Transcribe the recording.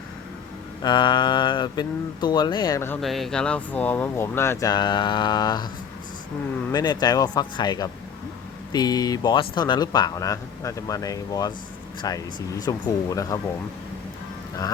เป็นตัวแรกนะครับใน Galar Form ของผมน่าจะ ไม่แน่ใจว่าฟักไข่กับ ตีบอสเท่านั้นหรือเปล่านะ น่าจะมาในบอสไข่สีชมพูนะครับผม